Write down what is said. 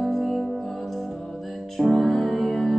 Coffee pot for the trial.